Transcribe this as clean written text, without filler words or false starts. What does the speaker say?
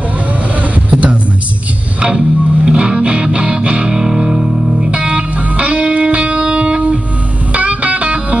Hita aznay sek.